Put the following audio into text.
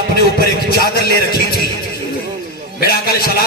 अपने ऊपर एक चादर ले रखी थी। मेरा आका।